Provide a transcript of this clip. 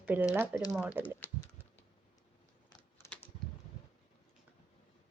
ഷേപ്പിലുള്ള ഒരു മോഡൽ.